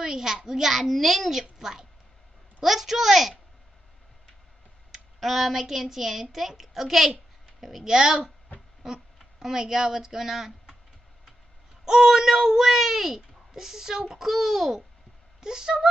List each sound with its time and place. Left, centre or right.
0.0 s a child's voice: centre
5.2 s speech: centre
8.8 s a sound: centre
11.8 s speech: centre
15.4 s speech: right